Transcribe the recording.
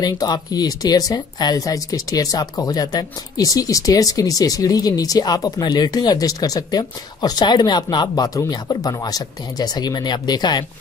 तो आपकी ये स्टेयर्स हैं, एल साइज के स्टेयर्स आपका हो जाता है। इसी स्टेयर्स के नीचे, सीढ़ी के नीचे आप अपना लेटरिन एडजस्ट कर सकते हैं और साइड में अपना आप बाथरूम यहाँ पर बनवा सकते हैं, जैसा कि मैंने आप देखा है।